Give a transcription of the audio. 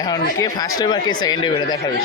এখন কে ফার্স্ট হইবে আর কে সেকেন্ড হইবে এটা দেখার বিষয়।